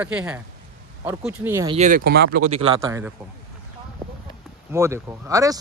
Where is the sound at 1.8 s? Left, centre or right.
Right.